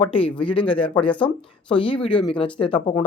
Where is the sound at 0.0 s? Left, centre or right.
Left.